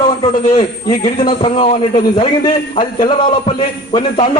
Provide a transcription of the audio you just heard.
అంటుంది ఈ గిరిజన సంఘం అనేటువంటి జరిగింది. అది తెల్లరావులపల్లి కొన్ని తండా.